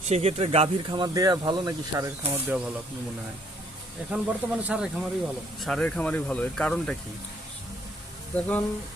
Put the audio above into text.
সেক্ষেত্রে গাভীর খামার দেওয়া ভালো নাকি ষাঁড়ের খামার দেওয়া ভালো আপনার মনে হয়? এখন বর্তমানে সারের খামারই ভালো। ষাঁড়ের খামারই ভালো, এর কারণটা কি? এখন।